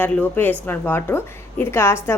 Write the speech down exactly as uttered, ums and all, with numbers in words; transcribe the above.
లోపే వేసుకున్నాను వాటర్. ఇది కాస్త.